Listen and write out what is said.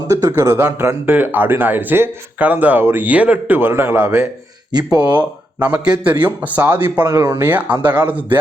வந்துட்டு இருக்கிறது தான் ட்ரெண்டு அப்படின்னு ஆயிடுச்சு கடந்த ஒரு 7-8 வருடங்களாகவே. இப்போது நமக்கே தெரியும், சாதி படங்கள் ஒன்றே அந்த காலத்து.